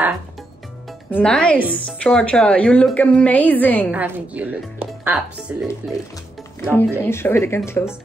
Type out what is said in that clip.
Nice, Georgia, you look amazing. I think you look absolutely lovely. Can you show it again close?